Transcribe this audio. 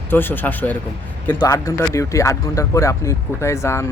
600-700 এরকম। কিন্তু 8 ঘন্টা ডিউটি, 8 ঘন্টার পরে আপনি কোথায় যান?